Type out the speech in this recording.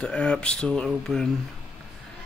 The app's still open.